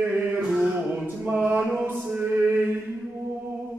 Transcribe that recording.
Erunt manus eius.